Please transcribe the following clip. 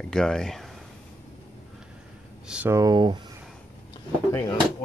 Guy. So hang on.